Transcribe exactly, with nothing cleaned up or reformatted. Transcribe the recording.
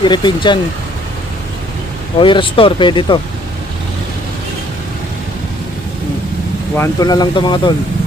I-repaint yan. O i-restore, pwede to. one two na lang to mga tol.